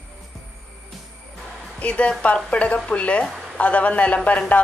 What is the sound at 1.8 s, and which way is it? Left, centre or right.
A woman's voice, left.